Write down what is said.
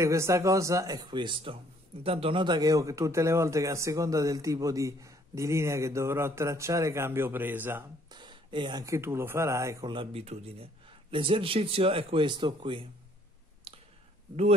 Questa cosa è questo. Intanto nota che io tutte le volte che a seconda del tipo di linea che dovrò tracciare cambio presa, e anche tu lo farai con l'abitudine. L'esercizio è questo qui. Due.